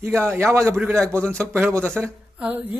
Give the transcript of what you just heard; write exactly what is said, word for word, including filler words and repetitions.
ಈಗ ಯಾವಾಗ ಬಿಡುಗಡೆ ಆಗ್ಬೋದು ಅಂತ ಸ್ವಲ್ಪ ಹೇಳ್ಬೋದಾ ಸರ್? ಆ, ಈ.